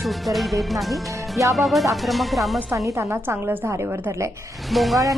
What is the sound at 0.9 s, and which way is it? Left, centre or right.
Speech, right.